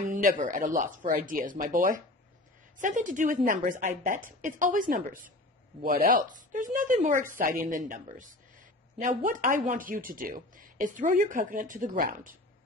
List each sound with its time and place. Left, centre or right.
0.1 s speech: right